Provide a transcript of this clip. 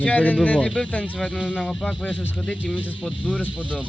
Я не любив танцювати, але на гопак вирішив сходити, і мені це дуже сподобалося.